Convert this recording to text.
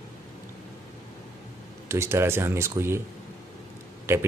तो इस तरह से हम इसको ये।